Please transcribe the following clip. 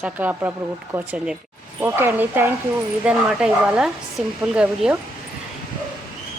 చక్కగా అప్పుడప్పుడు కుట్టుకోవచ్చు అని చెప్పి. ఓకే అండి, thank you. ఇదనమాట ఇవాళ సింపుల్గా వీడియో.